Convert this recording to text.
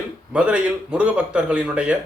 மதுரையில் முருக பக்தர்களினுடைய